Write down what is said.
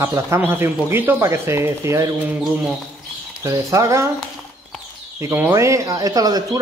Aplastamos así un poquito para que si hay algún grumo se deshaga. Y como veis, esta es la textura.